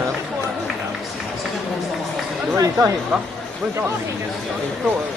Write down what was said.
Det var inte Ahim, va? Det var inte Ahim. Inte.